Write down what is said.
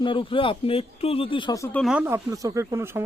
আপনার উপরে। আপনি একটু যদি সচেতন হন, আপনার চোখের কোনো সমস্যা।